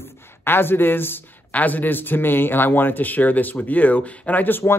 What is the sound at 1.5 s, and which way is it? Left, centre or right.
Speech, left.